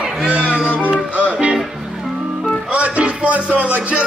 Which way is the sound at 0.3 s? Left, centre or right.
Right.